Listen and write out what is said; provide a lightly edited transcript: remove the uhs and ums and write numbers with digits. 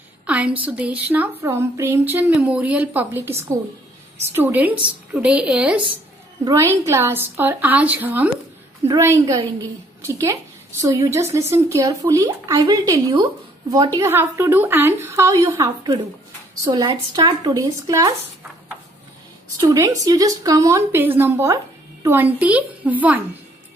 I am Sudeshna from Premchand Memorial Public School. Students, today is drawing class और आज हम drawing करेंगे, ठीक है? So you just listen carefully. I will tell you what you have to do and how you have to do. So let's start today's class. Students, you just come on page number 21.